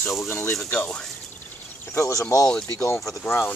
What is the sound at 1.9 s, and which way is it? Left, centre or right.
Speech, left.